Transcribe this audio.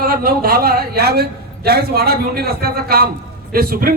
2009-10ला यावेळेस ज्यावेळेस वाडा भिवंडी रस्त्याचं काम हे सुप्रीम.